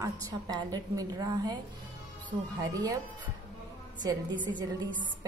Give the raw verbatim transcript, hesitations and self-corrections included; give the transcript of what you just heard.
अच्छा पैलेट मिल रहा है। सो हरी अप, जल्दी से जल्दी इस।